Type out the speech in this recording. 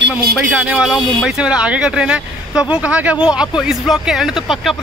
मैं मुंबई जाने वाला हूँ, मुंबई से मेरा आगे का ट्रेन है, तो वो कहाँ गया वो आपको इस ब्लॉग के एंड तो पक्का।